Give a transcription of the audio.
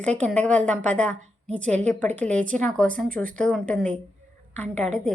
కిందకి వెళ్దాం పదా, నీ చెల్లి ఇప్పటికి లేచి నా కోసం చూస్తూ ఉంటుంది అంటాడు.